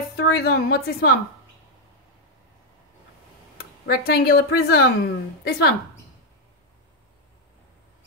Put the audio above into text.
Through them. What's this one? Rectangular prism. This one.